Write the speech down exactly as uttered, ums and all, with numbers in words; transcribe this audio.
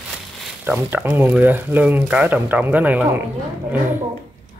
Trọng trọng mọi người ơi, lương cái trọng trọng cái này là ừ.